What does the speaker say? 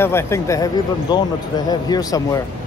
I think they have even donuts they have here somewhere.